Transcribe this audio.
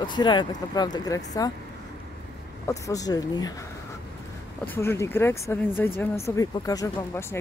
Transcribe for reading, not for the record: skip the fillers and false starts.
Otwierają tak naprawdę Grexa. Otworzyli. Otworzyli Grexa, więc zejdziemy sobie i pokażę wam właśnie,